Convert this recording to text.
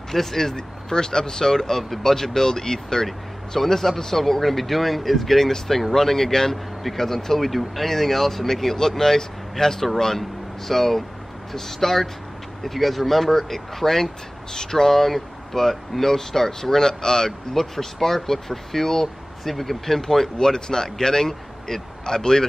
This is the first episode of the Budget Build E30. So in this episode, what we're gonna be doing is getting this thing running again, because until we do anything else and making it look nice, it has to run. So to start, if you guys remember, it cranked strong, but no start. So we're gonna look for spark, look for fuel, see if we can pinpoint what it's not getting. I believe it